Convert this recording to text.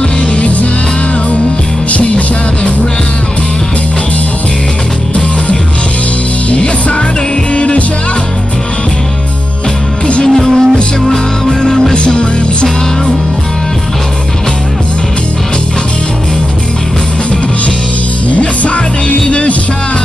Lady down, she shot them round. Yes, I need a shout. 'Cause you know I'm messing around and I'm messing around sound. Yes, I need a shout.